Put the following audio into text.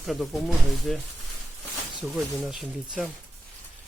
Така допомога йде сьогодні нашим бійцям.